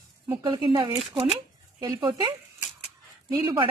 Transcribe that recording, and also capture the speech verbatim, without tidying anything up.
ముక్కల కింద వేసుకొని వెళ్ళిపోతే నీళ్లు పడ.